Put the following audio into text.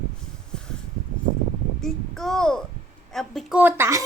ปิโก้เอาปิโก้ตาย